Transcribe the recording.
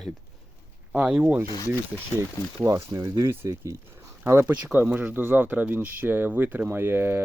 А, і он же, дивіться, ще який класний, ось дивіться який. Але почекай, може ж до завтра він ще витримає.